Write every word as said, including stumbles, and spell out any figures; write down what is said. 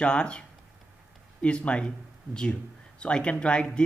Charge is my zero. So I can write this.